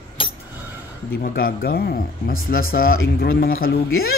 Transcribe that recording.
Di magaga. Masla sa ingron mga kalugit.